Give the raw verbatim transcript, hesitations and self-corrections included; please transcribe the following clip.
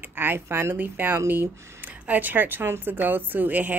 I finally found me a church home to go to. It has